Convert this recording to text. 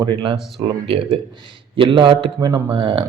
முறையெல்லாம் சொல்ல முடியாது. எல்லா ஆட்டுக்குமே நம்ம.